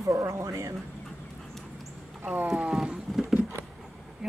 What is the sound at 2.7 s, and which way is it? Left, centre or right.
Livestock, centre.